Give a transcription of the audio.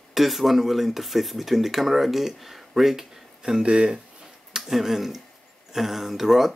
This one will interface between the camera rig and the rod.